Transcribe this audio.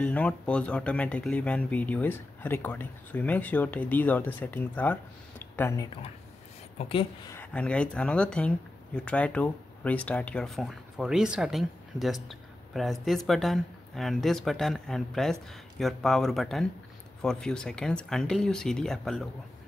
Will not pause automatically when video is recording. So you make sure that these are the settings are turned it on. Okay, and guys, another thing, you try to restart your phone. For restarting, just press this button and this button and press your power button for few seconds until you see the Apple logo.